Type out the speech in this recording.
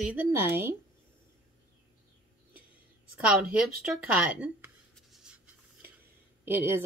See the name. It's called Hipster Cotton. It is